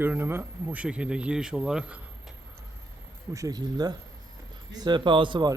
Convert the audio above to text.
Görünümü bu şekilde, giriş olarak bu şekilde. SPA'sı var.